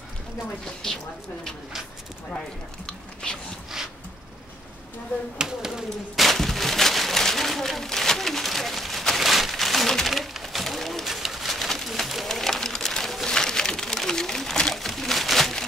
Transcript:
I can only judge people because I don't wanna like Right. Yeah. Now there are people that really waste. He's strict. He is strict? Oh, yeah. He's strict, he's.